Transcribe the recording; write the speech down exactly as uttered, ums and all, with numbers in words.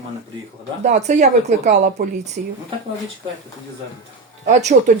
Мене приїхала, так? Да, це я викликала поліцію. Ну так ви чекайте тоді зараз. А що тоді?